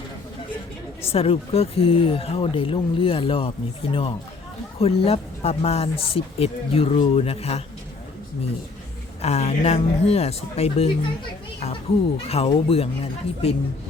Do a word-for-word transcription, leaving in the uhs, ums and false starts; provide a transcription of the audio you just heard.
สรุปก็คือเฮาได้ลงเรือรอบนี้พี่น้อง คนละประมาณ สิบเอ็ด ยูโรนะคะ นี่อ่านั่งเรือสิไปเบิงอ่าภูเขาเบื้องนั้นที่เป็น